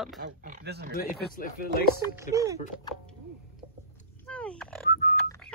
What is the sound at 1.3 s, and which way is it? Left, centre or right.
Speech, left.